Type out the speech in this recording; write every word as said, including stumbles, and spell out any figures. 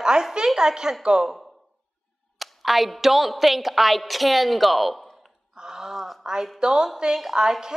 I think I can't go. I don't think I can go. 아, I don't think I can.